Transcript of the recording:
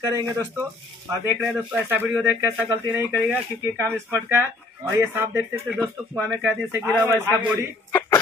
करेंगे दोस्तों। और देख रहे हैं दोस्तों, ऐसा वीडियो देख के ऐसा गलती नहीं करेगा क्योंकि काम स्पॉट का है। और ये सांप देख सकते हैं दोस्तों, कुआं में कई दिन से गिरा हुआ है इसका बॉडी।